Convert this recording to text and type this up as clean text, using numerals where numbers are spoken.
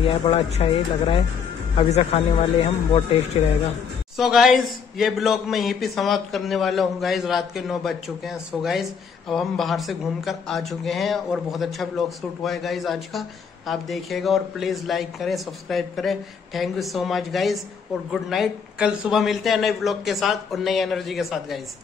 यह बड़ा अच्छा ये लग रहा है, अभी से खाने वाले हम, बहुत टेस्टी रहेगा। सो गाइज ये ब्लॉग मैं यहीं पे समाप्त करने वाला हूँ गाइज। रात के 9 बज चुके हैं। सो गाइज अब हम बाहर से घूमकर आ चुके हैं और बहुत अच्छा ब्लॉग शूट हुआ है गाइज आज का, आप देखिएगा और प्लीज़ लाइक करें, सब्सक्राइब करें। Thank you so much guys और गुड नाइट। कल सुबह मिलते हैं नए ब्लॉग के साथ और नई एनर्जी के साथ गाइज।